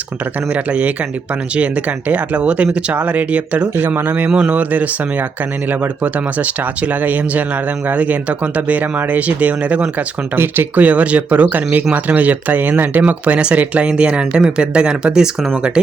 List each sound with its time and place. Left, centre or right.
0.5 s speech: right
3.8 s speech: right
4.3 s speech: centre
4.5 s speech: right
10.3 s speech: right
10.8 s speech: right
13.0 s speech: right